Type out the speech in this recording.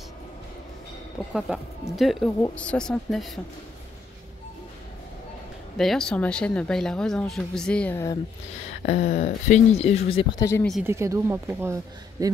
Pourquoi pas? 2,69 €. D'ailleurs, sur ma chaîne By La Rose, hein, je vous ai je vous ai partagé mes idées cadeaux, moi, pour les